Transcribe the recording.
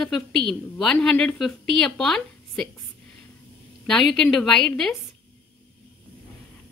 15, 150 upon 6. Now you can divide this.